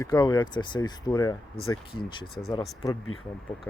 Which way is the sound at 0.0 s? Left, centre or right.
Centre.